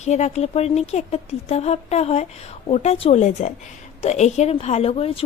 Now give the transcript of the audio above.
রাখলে পরে নাকি একটা তিতা ভাবটা হয়, ওটা চলে যায়। তো এখানে ভালো করে।